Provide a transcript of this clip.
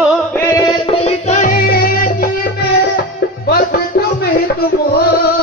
मेरे सीता में बस तुम ही तुम हो।